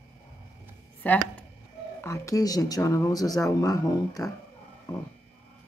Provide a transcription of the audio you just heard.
Certo? Aqui, gente, ó, nós vamos usar o marrom, tá? Ó.